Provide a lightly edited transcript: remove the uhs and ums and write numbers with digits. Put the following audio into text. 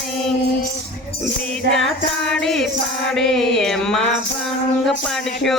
નહીં. બીજા તાળી પાડે એમાં ભંગ પાડશો.